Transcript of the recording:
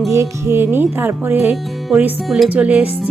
দিয়ে খেয়ে নিই, তারপরে ওর স্কুলে চলে এসেছি।